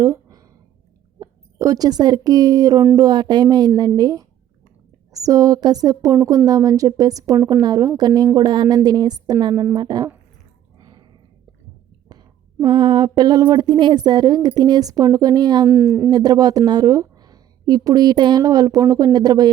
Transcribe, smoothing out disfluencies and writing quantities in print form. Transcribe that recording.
వచ్చేసరికి 2 ఆ టైం అయిందండి. సో కాసేపు పండుకుందామని చెప్పేసి పండుకున్నారు. ఇంకా నేను కూడా అన్నం తినేస్తున్నాను అనమాట. మా పిల్లలు కూడా తినేసారు. ఇంక తినేసి పండుకొని నిద్రపోతున్నారు. ఇప్పుడు ఈ టైంలో వాళ్ళు పండుకొని నిద్రపోయే.